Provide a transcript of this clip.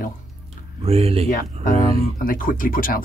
Really? Yeah. Really? And they quickly put out